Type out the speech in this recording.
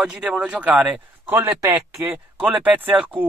Oggi devono giocare con le pecche, con le pezze al culo.